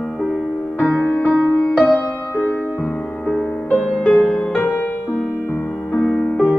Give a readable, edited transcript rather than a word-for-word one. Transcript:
(no speech)